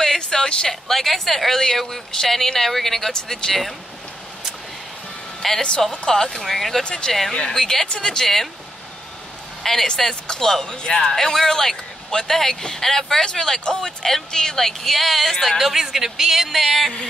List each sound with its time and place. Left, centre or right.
0.0 s speech: centre
5.4 s speech: centre
6.8 s speech: left
7.1 s speech: centre
7.3 s speech: centre
9.6 s speech: centre
15.5 s speech: centre